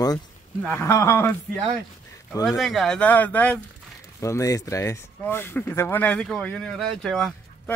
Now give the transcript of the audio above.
No, hostia. Vos engasado estás. Vos me distraes. ¿Cómo que se pone así como Junior H, va?